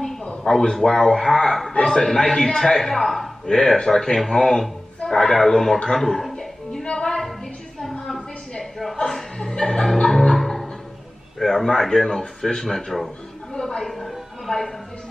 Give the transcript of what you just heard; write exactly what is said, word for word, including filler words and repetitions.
Depot. I was wild hot. They said Nike Tech. Yeah, so I came home. So I got a little more comfortable. You know what? Get you some um, fishnet drawers. Yeah, I'm not getting no fishnet drawers. I'm gonna buy you some. I'm gonna buy you some fishnet.